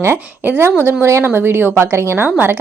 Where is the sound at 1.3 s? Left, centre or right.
Right.